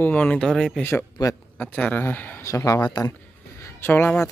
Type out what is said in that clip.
Monitornya besok buat acara sholawatan.